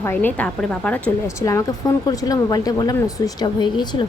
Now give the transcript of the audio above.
হয়নি। তারপরে বাবারা চলে এসেছিলো, আমাকে ফোন করেছিল, মোবাইলটা বললাম না সুইচ অফ হয়ে গিয়েছিলো।